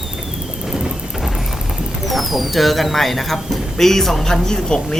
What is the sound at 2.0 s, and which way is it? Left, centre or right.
Speech, centre.